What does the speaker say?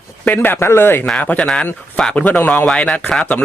เป็นแบบนั้นเลยนะ เพราะฉะนั้นฝากเพื่อนๆน้องๆไว้นะครับสำหรับ